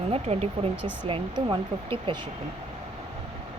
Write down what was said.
24 inches length, 150 plus shipping.